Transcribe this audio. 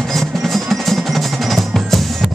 (no speech)